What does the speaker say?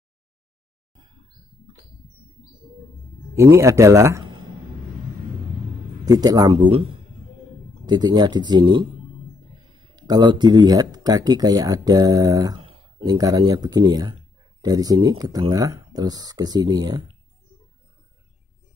Ini adalah titik lambung, titiknya di sini. Kalau dilihat kaki kayak ada lingkarannya begini ya, dari sini ke tengah terus ke sini ya.